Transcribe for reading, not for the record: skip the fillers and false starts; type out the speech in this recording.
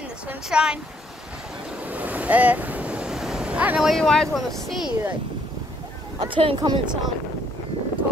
In the sunshine. I don't know what you guys want to see. Like, I'll turn comments on.